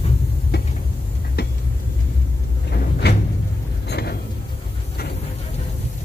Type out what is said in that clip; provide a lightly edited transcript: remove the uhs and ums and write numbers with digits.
(no speech)